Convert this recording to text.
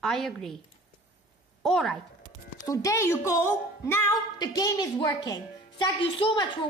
I agree. Alright, so there you go. Now the game is working. Thank you so much for